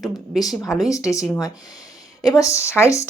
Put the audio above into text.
একটু বেশি ভালোই স্টিচিং হয়। এবার সাইড।